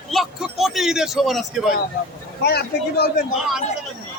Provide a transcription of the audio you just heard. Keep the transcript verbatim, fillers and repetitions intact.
লক্ষ কোটি ঈদের সমান আজকে ভাই। ভাই, আপনি কি বলবেন?